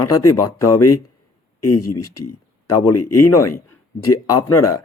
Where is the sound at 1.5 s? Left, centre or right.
Left.